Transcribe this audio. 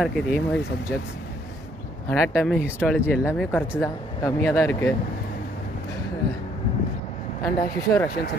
இருக்குது. இதே மாதிரி subjects, anatomy, histology எல்லாமே குறைச்சி தான், கம்மியாக தான் இருக்குது. And as usual Russian.